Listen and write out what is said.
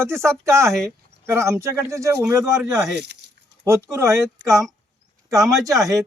प्रतिसाद का आहे? कारण आमच्याकडचे जे उमेदवार जे आहेत, होतकरू आहेत, कामाचे आहेत.